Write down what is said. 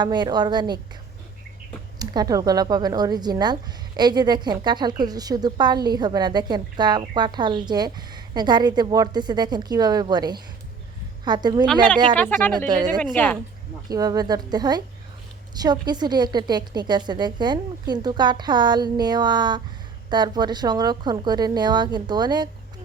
গ্রামের অর্গানিক কাঁঠালগুলো পাবেন, অরিজিনাল। এই যে দেখেন কাঁঠাল শুধু পারলেই হবে না, দেখেন কাঁঠাল যে গাড়িতে বরতেছে, দেখেন কিভাবে বরে, হাতে মিল্লা দেয় আরেকজনে ধরে, দেখছেন কিভাবে ধরতে হয়। সব কিছুরই একটা টেকনিক আছে দেখেন। কিন্তু কাঁঠাল নেওয়া, তারপরে সংরক্ষণ করে নেওয়া কিন্তু অনেক।